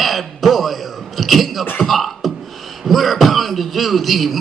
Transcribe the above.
Bad boy of the King of Pop. We're going to do the